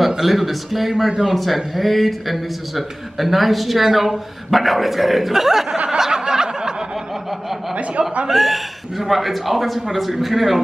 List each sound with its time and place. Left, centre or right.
0.2 s speech: centre
5.9 s a sound: centre
8.3 s speech: centre